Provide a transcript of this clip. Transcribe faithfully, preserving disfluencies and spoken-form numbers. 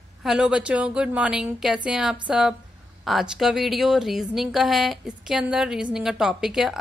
Hello बच्चों, good morning. कैसे हैं आप सब? आज का वीडियो रीजनिंग का है। इसके अंदर रीजनिंग का टॉपिक है।